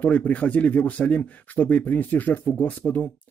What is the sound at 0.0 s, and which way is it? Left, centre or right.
Speech, left.